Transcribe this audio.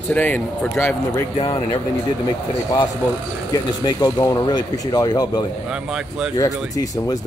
Today and for driving the rig down and everything you did to make today possible, getting this Mako going. I really appreciate all your help, Billy. My pleasure. Your expertise and wisdom.